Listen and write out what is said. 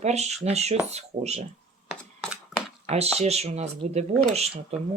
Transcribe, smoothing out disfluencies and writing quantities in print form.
Перш на щось схоже. А ще ж у нас буде борошно, тому.